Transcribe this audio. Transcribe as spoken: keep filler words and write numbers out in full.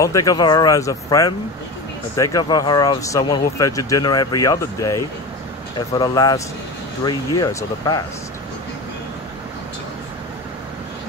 Don't think of her as a friend. Think of her as someone who fed you dinner every other day and for the last three years of the past.